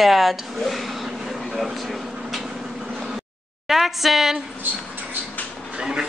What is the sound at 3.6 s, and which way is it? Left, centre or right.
Speech, centre.